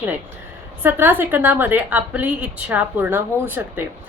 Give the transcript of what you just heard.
नाही. 17 सेकंदामध्ये आपली इच्छा पूर्ण होऊ शकते.